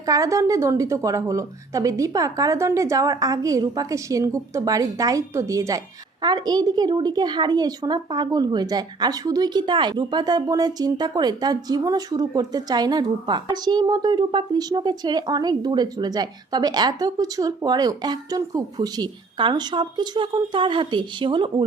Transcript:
কারাদণ্ডে দণ্ডিত করা হলো। তবে দীপা কারাদণ্ডে যাওয়ার আগে রূপাকে সেনগুপ্ত বাড়ির দায়িত্ব দিয়ে যায়। আর এইদিকে রুডিকে হারিয়ে সোনা পাগল হয়ে যায়। আর শুধুই কি তাই, রূপা তার বোনের চিন্তা করে তার জীবনও শুরু করতে চায় না রূপা। আর সেই মতোই রূপা কৃষ্ণকে ছেড়ে অনেক দূরে চলে যায়। তবে এত কিছুর পরেও একজন খুব খুশি, কারণ সব কিছু এখন তার হাতে, সে হলো।